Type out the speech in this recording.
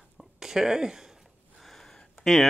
Okay. And